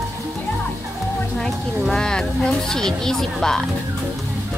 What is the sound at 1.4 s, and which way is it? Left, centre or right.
Speech, centre.